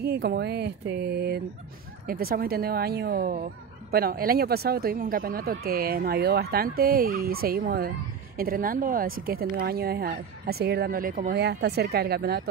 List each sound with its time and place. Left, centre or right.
0.0 s speech: right